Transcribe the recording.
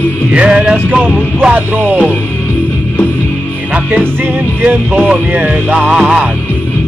Y eres como un cuadro, imagen sin tiempo ni edad.